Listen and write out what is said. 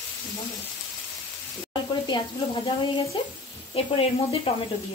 লাল করে পেঁয়াজগুলো ভাজা হয়ে গেছে। এরপর এর মধ্যে টমেটো দিয়ে।